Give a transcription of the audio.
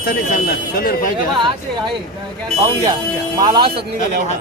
नाही चालणार, कलर पाहिजे. पाहून घ्या, माल असंच निघाल एवढा.